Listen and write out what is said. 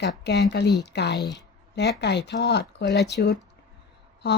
กับแกงกะหรี่ไก่และไก่ทอดคนละชุด พร้อม